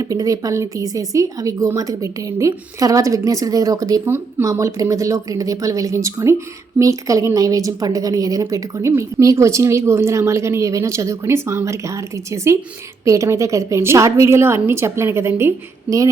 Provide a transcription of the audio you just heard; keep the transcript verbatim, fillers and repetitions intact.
పిండి దీపాలని తీసేసి అవి గోమాతకి పెట్టేయండి. తర్వాత విఘ్నేశ్వరుడి దగ్గర ఒక దీపం, మామూలు ప్రమిదల్లో ఒక రెండు దీపాలు వెలిగించుకొని మీకు కలిగిన నైవేద్యం పండుగని ఏదైనా పెట్టుకొని మీకు మీకు వచ్చినవి గోవిందనామాలు కానీ ఏవైనా చదువుకొని స్వామివారికి హారతి ఇచ్చేసి పీఠం అయితే కదిపేయండి. షార్ట్ వీడియోలో అన్నీ చెప్పలేను కదండి నేను.